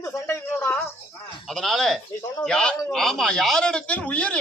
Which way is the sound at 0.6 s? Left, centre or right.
Centre.